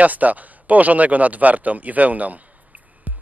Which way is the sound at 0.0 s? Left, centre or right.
Right.